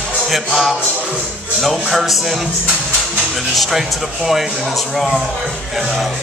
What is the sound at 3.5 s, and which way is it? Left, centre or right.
Speech, centre.